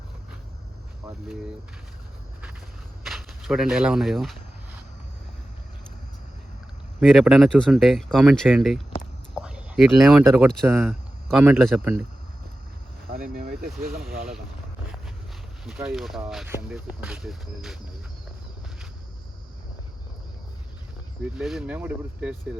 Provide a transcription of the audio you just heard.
వాటి చూడండి ఎలా ఉన్నాయో. మీరు ఎప్పుడైనా చూసుంటే కామెంట్ చేయండి. వీటిని ఏమంటారు కూడా కామెంట్లో చెప్పండి. కానీ మేమైతే సీజన్కి రాలేదన్నమాట. ఇంకా ఈ ఒక 10 డేస్ 20 డేస్ చేస్తున్నాయి. వీటిలో అయితే మేము కూడా ఇప్పుడు టేస్ట్ చేయలేదు.